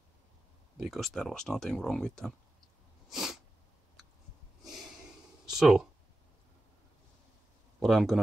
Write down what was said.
because there was nothing wrong with them. So, what I'm gonna